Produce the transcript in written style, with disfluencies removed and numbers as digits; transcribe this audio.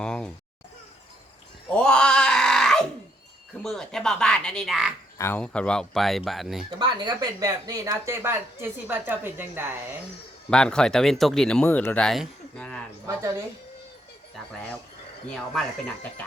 ง โอ้ย คือมืดแท้บ่บ้านอันนี้นะ เอา ผัดเว้าไปบาดนี้ แต่บ้านนี้ก็เป็นแบบนี้นะเจ๊ บ้านเจซี่ บ้านเจ้าเป็นจังได๋ บ้านข่อยตะเวนตกดินน่ะมืดแล้วได๋ นั่น บ้านเจ้านี่ จักแล้ว เหี่ยวออกมาแล้วเป็นหนังจะก